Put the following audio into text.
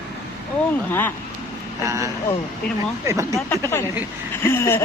Oo nga. Ah. Oh, tino mo? Tatakpan.